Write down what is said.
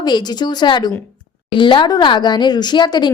వేచి చూశాడు. పిల్లాడు రాగానే ఋషి అతడిని.